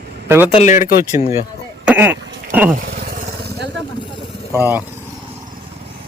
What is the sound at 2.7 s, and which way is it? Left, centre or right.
Vehicle, right.